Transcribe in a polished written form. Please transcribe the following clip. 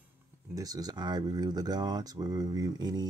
This is I Review the Gods, where we review any